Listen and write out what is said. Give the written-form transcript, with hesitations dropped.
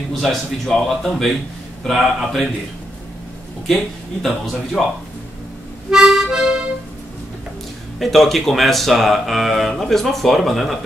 Usar essa videoaula também para aprender. Ok? Então vamos à videoaula. Então aqui começa na mesma forma, né? Na